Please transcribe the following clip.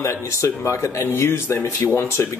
That in your supermarket and use them if you want to.